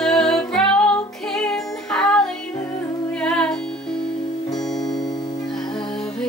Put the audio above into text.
A broken hallelujah.